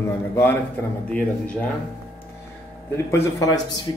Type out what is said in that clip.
O nome agora, que está na madeira ali já. Depois eu vou falar especificamente.